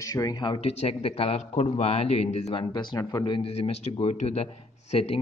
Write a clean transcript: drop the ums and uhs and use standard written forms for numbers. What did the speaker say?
Showing how to check the color code value in this OnePlus Nord. For doing this, you must go to the setting.